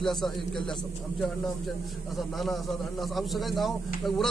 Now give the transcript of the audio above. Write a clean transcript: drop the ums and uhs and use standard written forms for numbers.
आसा, केल्ले आसा. आमचे अण्णा आमचे आसात, नाना आसात, अण्णा आसा, आमचे सगळे नांव उरत.